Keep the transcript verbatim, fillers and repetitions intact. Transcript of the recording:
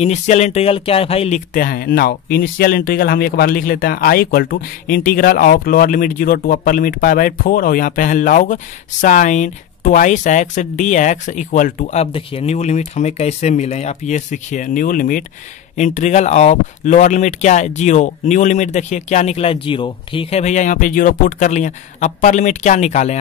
Initial integral क्या है भाई, लिखते हैं। Now initial integral हम एक बार लिख लेते हैं, I equal to integral of lower limit zero to upper limit pi by four, और यहाँ पे है log sine twice x d x equal to. अब देखिए न्यू लिमिट हमें कैसे मिले, आप ये सीखिए। New limit integral of lower limit क्या है, zero, new limit देखिए क्या निकला है, जीरो। ठीक है भैया, यहाँ पे जीरो पुट कर लिया। अपर लिमिट क्या निकालें।